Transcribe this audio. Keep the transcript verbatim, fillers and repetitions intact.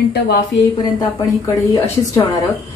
मिनिटं वाफ येईपर्यंत आपण ही कढई अशीच ठेवणार आहोत.